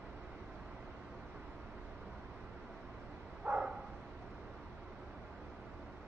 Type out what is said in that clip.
(no speech)